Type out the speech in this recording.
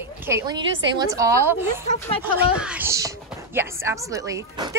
Caitlin, you do the same. Let's all. Does this count for my pillow? Oh my gosh. Yes, absolutely.